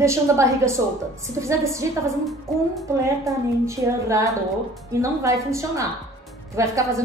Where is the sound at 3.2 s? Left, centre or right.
Centre.